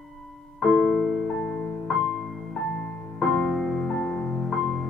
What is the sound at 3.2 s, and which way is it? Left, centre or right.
Music, centre.